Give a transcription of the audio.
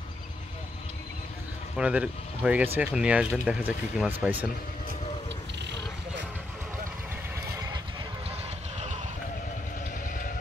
ওনাদের হয়ে গেছে, এখন নিয়ে আসবেন, দেখা যাক কী কী মাছ পাইছেন।